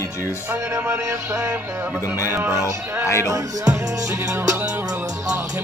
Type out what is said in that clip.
Juice. You the man, bro. Idol.